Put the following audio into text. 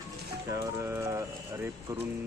तिच्यावर रेप करून.